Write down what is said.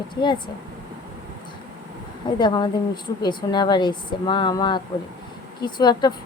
ঠিক আছে। এই দেখো আমাদের মিষ্টু পেছনে আবার এসছে মা মা করে কিছু একটা।